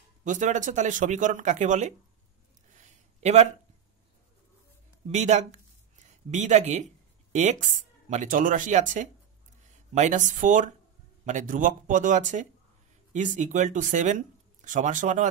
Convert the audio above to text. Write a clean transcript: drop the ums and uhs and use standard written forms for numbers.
বুঝতে পেরেছো তাহলে সমীকরণ কাকে বলে? এবার বি দাগ, বি দাগে এক্স মানে চলরাশি আছে, -4 মানে ধ্রুবক পদও আছে, is equal to 7 সমান সমানও।